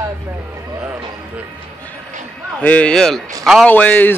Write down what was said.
Hell yeah. Always.